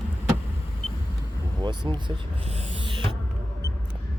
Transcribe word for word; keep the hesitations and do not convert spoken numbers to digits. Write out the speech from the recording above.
вісімдесят.